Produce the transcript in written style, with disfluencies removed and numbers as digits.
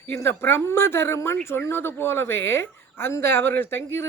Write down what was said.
இந்த பிரம்மதருமன் சொன்னது போலவே அந்த அவர்கள் தங்கி.